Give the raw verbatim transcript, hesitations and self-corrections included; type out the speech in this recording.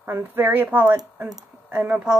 I'm very apolo- I'm, I'm apologetic.